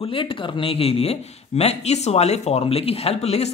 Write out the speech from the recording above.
Calculate करने के लिए मैं इस वाले फॉर्मूले की हेल्प ले।